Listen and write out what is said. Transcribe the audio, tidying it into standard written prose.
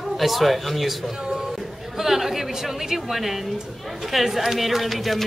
I swear, I'm useful. Hold on, okay, we should only do one end, because I made a really dumb